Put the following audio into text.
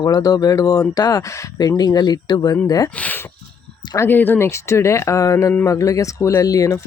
ತೊಗೊಳ್ಳೋದೋ ಬೇಡವೋ ಅಂತ ಪೆಂಡಿಂಗಲ್ಲಿ ಇಟ್ಟು ಬಂದೆ. ಹಾಗೆ ಇದು ನೆಕ್ಸ್ಟ್ ಡೇ ನನ್ನ ಮಗಳಿಗೆ ಸ್ಕೂಲಲ್ಲಿ ಏನೋ.